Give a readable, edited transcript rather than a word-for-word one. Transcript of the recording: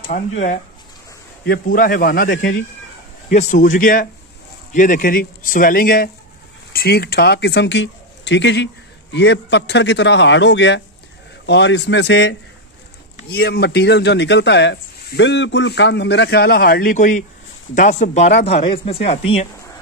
थन जो है ये पूरा हैवाना देखें जी, ये सूज गया है, ये देखें जी स्वेलिंग है ठीक ठाक किस्म की, ठीक है जी। ये पत्थर की तरह हार्ड हो गया है और इसमें से ये मटेरियल जो निकलता है बिल्कुल कम, मेरा ख्याल है हार्डली कोई 10-12 धारें इसमें से आती हैं।